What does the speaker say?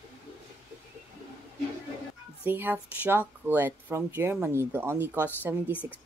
They have chocolate from Germany that only costs 76.